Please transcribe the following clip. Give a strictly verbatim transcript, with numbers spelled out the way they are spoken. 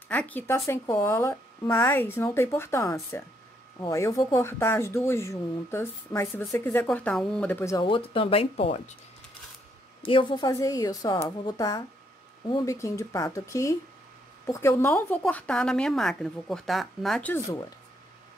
Aqui tá sem cola, mas não tem importância. Ó, eu vou cortar as duas juntas, mas se você quiser cortar uma, depois a outra, também pode. E eu vou fazer isso, ó, vou botar um biquinho de pato aqui, porque eu não vou cortar na minha máquina, vou cortar na tesoura.